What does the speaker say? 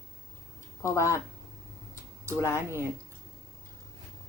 เพราะว่า ตุลานี่